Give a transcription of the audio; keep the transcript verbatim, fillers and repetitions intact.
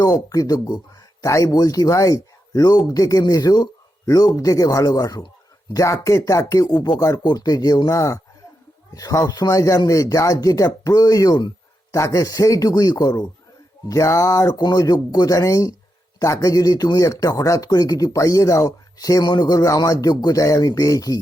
অকৃতজ্ঞ। তাই বলছি ভাই, লোক দেখে মেশো, লোক দেখে ভালোবাসো, যাকে তাকে উপকার করতে যেও না। সবসময় জানবে, যার যেটা প্রয়োজন তাকে সেইটুকুই করো। যার কোনো যোগ্যতা নেই তাকে যদি তুমি একটা হঠাৎ করে কিছু পাইয়ে দাও, সে মনে করবে আমার যোগ্যতায় আমি পেয়েছি।